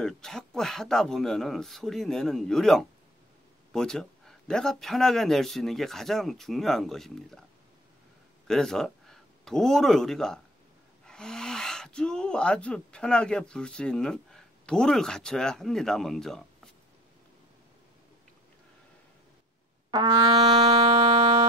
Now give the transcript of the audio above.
자꾸 하다 보면은 소리 내는 요령 뭐죠? 내가 편하게 낼 수 있는 게 가장 중요한 것입니다. 그래서 도를 우리가 아주 아주 편하게 불 수 있는 도를 갖춰야 합니다. 먼저.